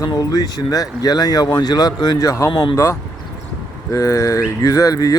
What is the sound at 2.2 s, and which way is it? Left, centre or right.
Speech, left.